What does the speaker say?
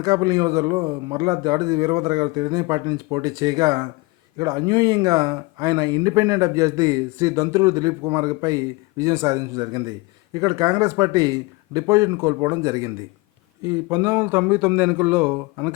అనకాపల్లి నియోజకవర్గంలో మరలా దాడి వీరభద్ర గారు తెలుగుదేశం పార్టీ నుంచి పోటీ చేయగా ఇక్కడ అన్యూన్యంగా ఆయన ఇండిపెండెంట్ అభ్యర్థి శ్రీ దంతులూరి దిలీప్ కుమార్పై విజయం సాధించడం జరిగింది. ఇక్కడ కాంగ్రెస్ పార్టీ డిపాజిట్ను కోల్పోవడం జరిగింది. ఈ 1999 ఎన్నికల్లో.